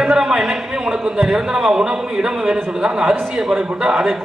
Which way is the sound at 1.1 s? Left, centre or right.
Centre.